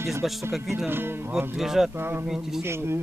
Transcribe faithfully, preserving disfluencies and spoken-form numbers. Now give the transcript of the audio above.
Здесь большинство, как видно, вот лежат, вот видите, все.